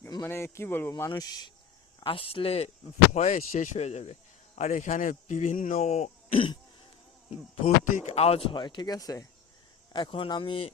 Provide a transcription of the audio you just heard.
মানে কি বলবো, মানুষ আসলে ভয়ে শেষ হয়ে যাবে। আর এখানে বিভিন্ন ভৌতিক আওয়াজ হয়, ঠিক আছে। এখন আমি।